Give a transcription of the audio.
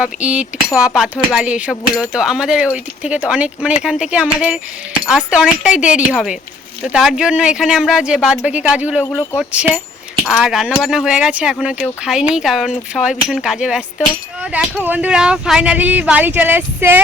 ইট, খোয়া, পাথর, বালি এসবগুলো। তো আমাদের ওই দিক থেকে তো অনেক, মানে এখান থেকে আমাদের আসতে অনেকটাই দেরি হবে, তো তার জন্য এখানে আমরা যে বাদবাকি কাজগুলো ওগুলো করছে। আর রান্নাবান্না হয়ে গেছে, এখনও কেউ খায়নি, কারণ সবাই ভীষণ কাজে ব্যস্ত। তো দেখো বন্ধুরা, ফাইনালি বালি চলে এসছে।